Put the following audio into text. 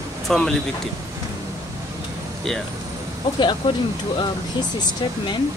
Family victim. Yeah. Okay, according to his statement,